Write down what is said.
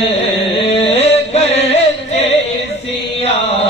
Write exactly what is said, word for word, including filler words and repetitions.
गरचे।